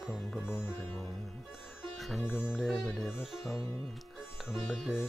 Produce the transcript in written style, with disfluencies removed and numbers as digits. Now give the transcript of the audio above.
Pam Pabum Vibhum Shringam Deva Devasam Tambaje.